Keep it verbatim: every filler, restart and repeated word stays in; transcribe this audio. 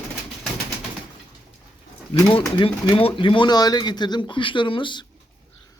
Limon, lim, limon, limonu hale getirdim. Kuşlarımız.